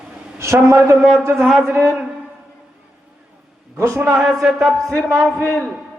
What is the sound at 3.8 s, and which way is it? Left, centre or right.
Speech, right.